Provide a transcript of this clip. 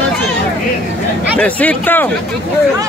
Besito.